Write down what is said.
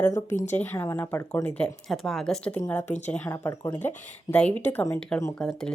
ಯಾರಾದರೂ ಪಿಂಚಣಿ ಹಣವನ್ನು ಪಡ್ಕೊಂಡಿದ್ರೆ ಅಥವಾ ಆಗಸ್ಟ್ ತಿಂಗಳ ಪಿಂಚಣಿ ಹಣ ಪಡ್ಕೊಂಡಿದ್ರೆ ದಯವಿಟ್ಟು ಕಮೆಂಟ್ಗಳ ಮುಖಾಂತರ ತಿಳಿಸಿ.